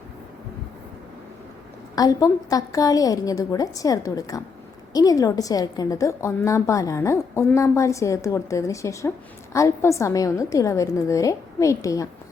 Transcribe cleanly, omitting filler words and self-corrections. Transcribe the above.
അല്പം തക്കാളി അരിഞ്ഞത് കൂടെ ചേർത്ത് കൊടുക്കാം. ഇനി ഇതിലോട്ട് ചേർക്കേണ്ടത് ഒന്നാം പാലാണ്. ഒന്നാം പാൽ ചേർത്ത് കൊടുത്തതിന് ശേഷം അല്പസമയം ഒന്ന് തിള വരുന്നത് വരെ വെയിറ്റ് ചെയ്യാം.